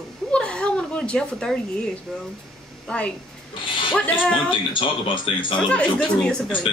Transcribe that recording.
Who the hell want to go to jail for 30 years, bro? Like, what the hell? It's one thing to talk about staying solid with your crew and spending